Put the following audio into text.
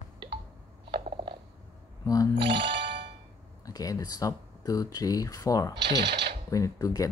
1. Okay, let's stop. 2, 3, 4. Okay, we need to get